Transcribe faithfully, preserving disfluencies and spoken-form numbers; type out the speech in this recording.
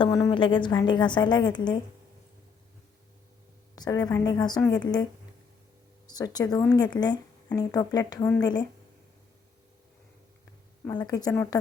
म्हणून मी लगेच भांडी घासायला घेतले. सगळे भांडे घासून घेतले, स्वच्छ धुवून घेतले आणि टोपल्यात ठेवून दिले. मला किचन ओटा.